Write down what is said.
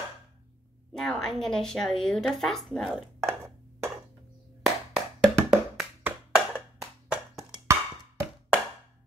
Now I'm going to show you the fast mode.